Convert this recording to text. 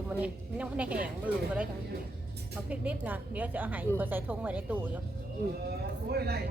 มันนี่มันยังไม่ได้แห้งมือก็ได้จัง เอาพริกดิบนะเดี๋ยวจะเอาให้ก็ใส่ถุงไว้ในตู้อยู่ อืม